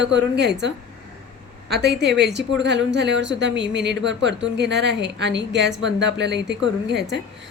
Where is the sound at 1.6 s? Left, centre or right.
Right.